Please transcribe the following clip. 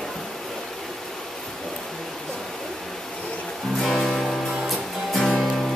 (no speech)